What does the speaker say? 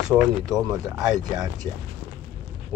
说你多么的爱家讲。